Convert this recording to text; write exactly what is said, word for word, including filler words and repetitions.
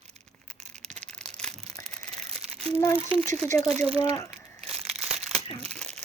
Bundan kim çıkacak acaba?